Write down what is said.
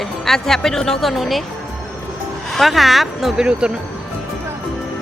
อ่ะแทบไปดูนกตัวนู้นนี่ ว่าครับ หนูไปดูตัวนู้น